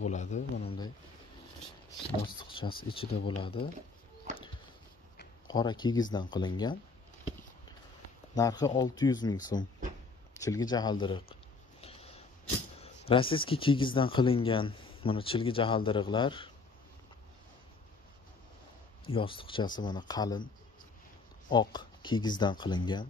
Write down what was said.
Bo'ladi. Mana bunday yostiqchasi ichida bo'ladi. Qora kigizdan qilingan. Narxi 600 ming so'm. Chilgi jahaldiriq. Rossiyskiy kigizdan qilingan mana chilgi jahaldiriqlar. Yostiqchasi mana qalin oq kigizdan qilingan.